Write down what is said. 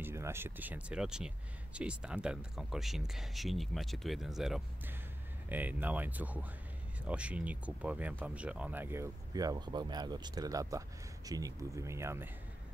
11 tysięcy rocznie, czyli standard na taką Corsinkę. Silnik macie tu 1.0 na łańcuchu. O silniku powiem Wam, że ona jak ja go kupiła, bo chyba miała go 4 lata, silnik był wymieniany.